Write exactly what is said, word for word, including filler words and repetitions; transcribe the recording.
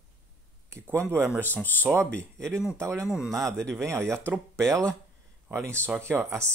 Que quando o Emerson sobe, ele não tá olhando nada, ele vem, ó, e atropela. Olhem só aqui, ó, a